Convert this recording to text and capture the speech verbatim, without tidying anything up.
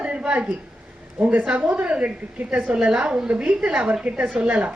நிர்வாகி. உங்க சகோதரர்கள் கிட்ட சொல்லலாம், உங்க வீட்டுல அவர் கிட்ட சொல்லலாம்.